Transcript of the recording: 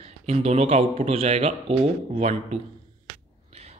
इन दोनों का आउटपुट हो जाएगा O12।